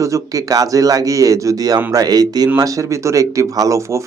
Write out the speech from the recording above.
সুযোগকে কাজে লাগিয়ে যদি আমরা এই 3 মাসের ভিতরে একটি ভালো প্রফিট